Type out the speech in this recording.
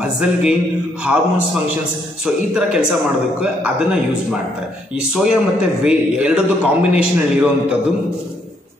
Muscle gain, hormones functions, so ಈ ಥರ ಕೆಲಸ ಮಾಡೋದಕ್ಕೆ ಅದನ್ನು ಯೂಸ್ ಮಾಡ್ತಾರೆ. ಈ ಸೋಯಾ ಮತ್ತು ವೇ ಎರಡದ್ದು ಕಾಂಬಿನೇಷನಲ್ಲಿ ಇರುವಂಥದ್ದು.